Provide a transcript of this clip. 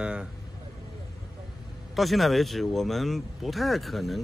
到现在为止，我们不太可能。